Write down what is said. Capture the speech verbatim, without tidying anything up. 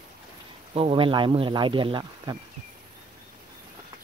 โอ้บ่แม่นหลายมื้อหลายเดือนแล้วครับ